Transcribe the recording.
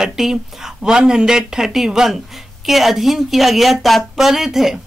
131 के अधीन किया गया तात्पर्य है।